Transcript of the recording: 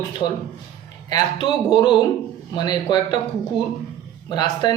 স্থল। এত গরম, মানে কয়েকটা কুকুর রাস্তায়।